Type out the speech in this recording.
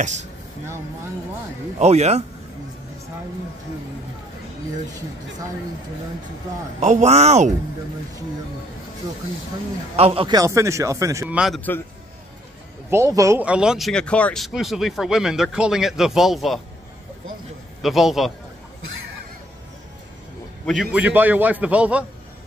Yes. Now my wife Oh yeah? is deciding to, she's deciding to learn to drive. Oh wow. And so can you tell me how? Oh, okay, I'll finish it. I'll finish it. Madam, so Volvo are launching a car exclusively for women. They're calling it the Vulva. The Vulva. Would you buy your wife the Vulva?